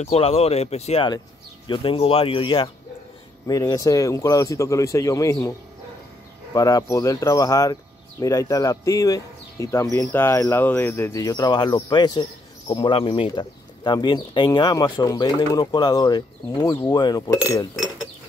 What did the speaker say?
Coladores especiales. Yo tengo varios ya. Miren, ese es un coladorcito que lo hice yo mismo para poder trabajar. Mira, ahí está el active y también está el lado de yo trabajar los peces como la mimita. También en Amazon venden unos coladores muy buenos, por cierto.